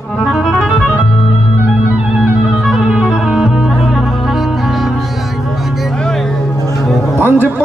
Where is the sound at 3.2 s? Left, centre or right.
Centre.